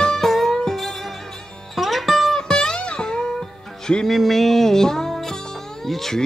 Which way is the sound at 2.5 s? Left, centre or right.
Centre.